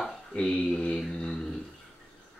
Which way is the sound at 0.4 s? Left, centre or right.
Left.